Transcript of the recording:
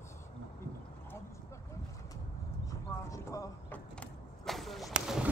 Je sais pas.